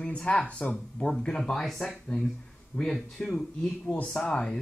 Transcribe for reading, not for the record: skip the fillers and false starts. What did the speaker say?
Means half. So we're going to bisect things. We have two equal size.